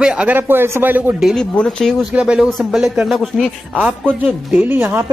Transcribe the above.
अगर आपको ऐसे भाई लोगों को डेली बोनस चाहिए उसके लिए भाई लोगों को सिंपल करना कुछ नहीं, आपको जो डेली यहाँ पे।